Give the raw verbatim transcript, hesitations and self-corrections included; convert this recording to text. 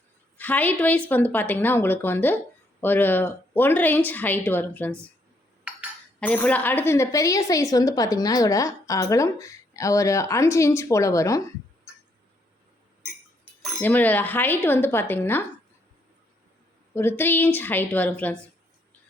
Height wise வந்து பார்த்திங்கன்னா உங்களுக்கு வந்து ஒரு ஒன்றரை இன்ச் ஹைட் வரும் ஃப்ரெண்ட்ஸ். அதே போல் அடுத்து இந்த பெரிய சைஸ் வந்து பார்த்திங்கன்னா இதோட அகலம் ஒரு அஞ்சு இன்ச் போல் வரும். இதே மாதிரி ஹைட் வந்து பார்த்திங்கன்னா ஒரு three inch height வரும் ஃப்ரெண்ட்ஸ்.